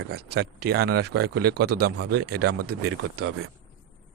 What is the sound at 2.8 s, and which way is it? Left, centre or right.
Speech, right.